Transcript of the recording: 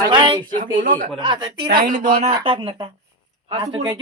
ભાઈ, બોલો કે. આ તો ત્રણ દોણા હતા કે નતા? આ તો કહેજો.